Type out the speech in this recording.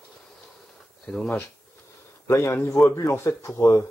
C'est dommage. Là, il y a un niveau à bulle en fait pour